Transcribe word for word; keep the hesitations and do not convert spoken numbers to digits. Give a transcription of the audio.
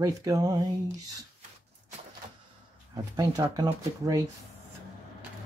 Wraith guys. How to paint our Canoptek Wraith.